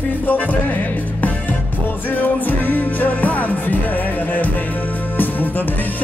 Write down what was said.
Bin da fremd, wo sie uns wünschen, dann für eigene Bringt. Und der Tisch.